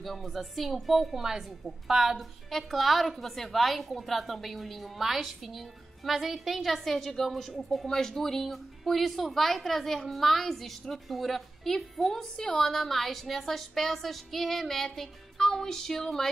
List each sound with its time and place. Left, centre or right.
0.0 s a woman's voice: centre
2.1 s a woman's voice: centre